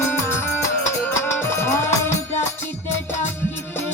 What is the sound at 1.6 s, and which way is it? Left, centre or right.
Music, left.